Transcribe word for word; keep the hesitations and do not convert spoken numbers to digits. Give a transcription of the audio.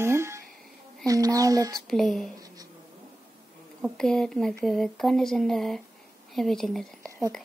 And now let's play. Okay, my favorite gun is in there. Everything is in there. Okay.